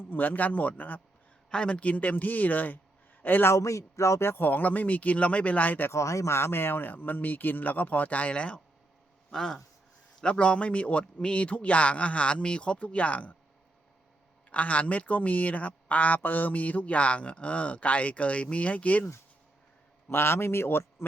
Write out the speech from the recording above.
เหมือนกันหมดนะครับ ให้มันกินเต็มที่เลย ไอ้เราไม่เราเป็นของเราไม่มีกินเราไม่เป็นไร แต่ขอให้หมาแมวเนี่ย มันมีกินเราก็พอใจแล้ว รับรองไม่มีอดมีทุกอย่างอาหารมีครบทุกอย่าง อาหารเม็ดก็มีนะครับปลาเปอร์มีทุกอย่างไก่เกยมีให้กิน หมาไม่มีอด